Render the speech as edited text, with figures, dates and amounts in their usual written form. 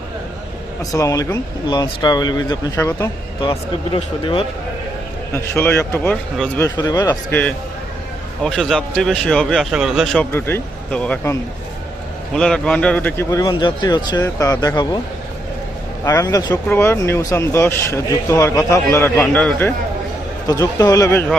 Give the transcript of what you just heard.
আসসালামু আলাইকুম, launch travel with আপনি স্বাগত। তো আজকে বৃহস্পতিবার 16ই অক্টোবর, রোজ বৃহস্পতিবার। আজকে অবশ্য যাত্রী বেশি হবে আশা করা যায় সব রুটেই। তো এখন মোল্লারহাট ভান্ডার রুটে কী পরিমাণ যাত্রী হচ্ছে তা দেখাবো। আগামীকাল শুক্রবার নিউসান 10 যুক্ত হওয়ার কথা মোল্লারহাট ভান্ডার রুটে। তো যুক্ত হলে বেশ ভালো।